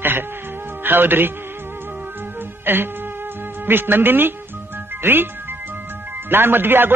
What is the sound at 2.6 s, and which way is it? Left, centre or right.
A man's voice, right.